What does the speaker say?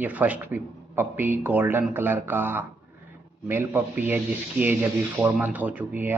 ये फर्स्ट पप्पी golden colour का mail पप्पी है जिसकी एज अभी 4 मंथ हो चुकी है।